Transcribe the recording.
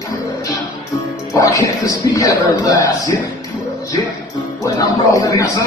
Why can't this be everlasting? When I'm rolling, I